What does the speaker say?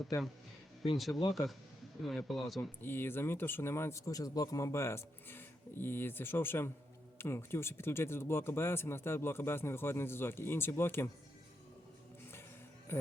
По інших блоках, ну, я полазив, і замітив, що немає зв'язку ще з блоком АБС. І зайшовши, ну, хотівши підключитися до блоку АБС, і у нас теж блок АБС не виходить на зв'язок. І інші блоки.